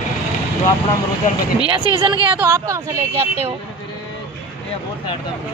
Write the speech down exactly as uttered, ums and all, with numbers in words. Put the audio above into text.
तो अपना अमरूद। भैया, सीजन गया तो आप कहाँ से लेके आते हो? ये अबोहर साइड।